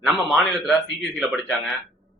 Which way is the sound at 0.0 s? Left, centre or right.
Centre.